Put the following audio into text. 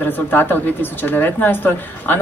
Rezultata u 2019. A